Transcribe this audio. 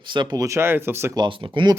Все виходить, все класно. Кому